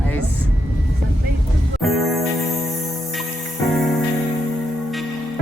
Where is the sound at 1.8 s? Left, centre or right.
Centre.